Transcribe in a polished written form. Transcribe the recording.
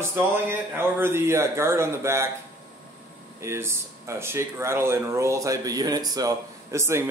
Installing it, however, the guard on the back is a shake, rattle, and roll type of unit, so this thing